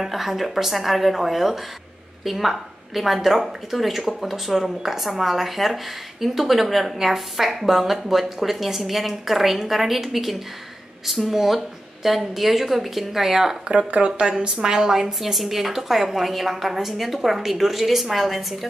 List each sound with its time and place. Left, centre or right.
0.0 s a woman's voice: centre
13.7 s a woman's voice: right; by 18.7 s centre